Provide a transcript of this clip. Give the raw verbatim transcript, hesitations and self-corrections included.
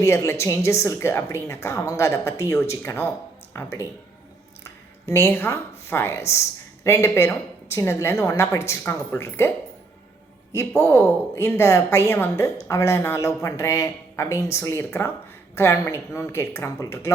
பிஹேவியரில் changes இருக்குது அப்படின்னாக்கா அவங்க அதை பற்றி யோசிக்கணும் அப்படி. நேஹா ஃபயஸ் ரெண்டு பேரும் சின்னதுலேருந்து ஒன்றா படிச்சிருக்காங்க போல் இருக்கு. இப்போது இந்த பையன் வந்து அவளை நான் லவ் பண்ணுறேன் அப்படின்னு சொல்லியிருக்கிறான். கல்யாணம் பண்ணிக்கணும்னு கேட்குறான் போல் இருக்கு.